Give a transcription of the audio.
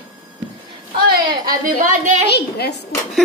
Oi, happy birthday.